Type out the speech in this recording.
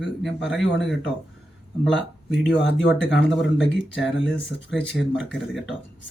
ഞാൻ പറയുവാണ് കേട്ടോ, നമ്മളെ വീഡിയോ ആദ്യമായിട്ട് കാണുന്നവരുണ്ടെങ്കിൽ ചാനൽ സബ്സ്ക്രൈബ് ചെയ്യാൻ മറക്കരുത് കേട്ടോ.